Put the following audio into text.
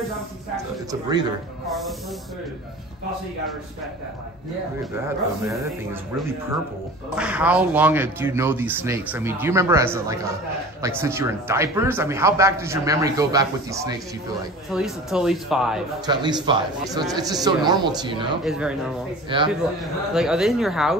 It's a breather. Also, you gotta respect that. Like, yeah. Look at that though, man. That thing is really purple. How long do you know these snakes? I mean, do you remember as like since you were in diapers? I mean, how back does your memory go back with these snakes, do you feel like? To at least 5. To at least 5. So it's just so normal to you, no? It's very normal. Yeah. People, like, are they in your house?